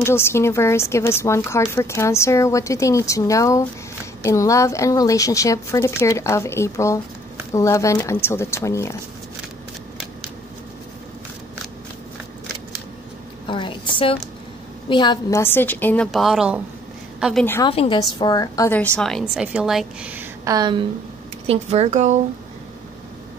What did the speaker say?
Angels, Universe, give us one card for Cancer. What do they need to know in love and relationship for the period of April 11 until the 20th? All right, so we have message in the bottle. I've been having this for other signs. I feel like, I think Virgo,